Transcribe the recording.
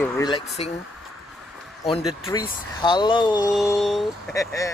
Relaxing on the trees. Hello.